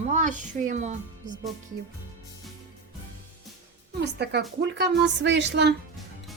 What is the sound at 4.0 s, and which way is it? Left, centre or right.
A woman's voice, right.